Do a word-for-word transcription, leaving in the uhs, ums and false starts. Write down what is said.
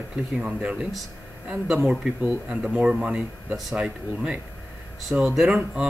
Clicking on their links, and the more people and the more money the site will make. So they don't uh,